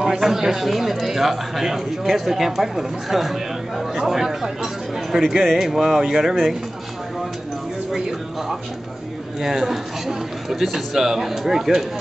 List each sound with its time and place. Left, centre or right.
0.0 s a man's voice: centre
5.1 s speech: right
5.6 s a man's voice: centre
9.4 s a man's voice: centre